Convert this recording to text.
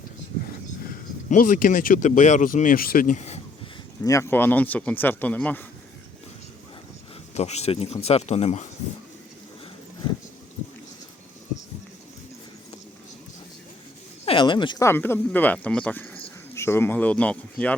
Музики не чути, бо я розумію, що сьогодні ніякого анонсу концерту нема. Тож сьогодні концерту нема. А ялиночка, там під бюветом ми так, що ви могли одно оком. Я